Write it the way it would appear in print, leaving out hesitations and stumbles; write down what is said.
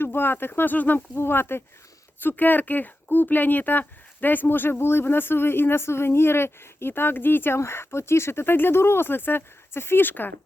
Чубатих, на що ж нам купувати цукерки куплені та десь, може, були б і на сувеніри, і так дітям потішити. Та й для дорослих це фішка.